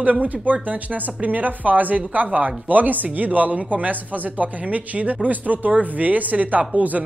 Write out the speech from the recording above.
É muito importante nessa primeira fase aí do CAVAG. Logo em seguida, o aluno começa a fazer toque arremetida para o instrutor ver se ele está pousando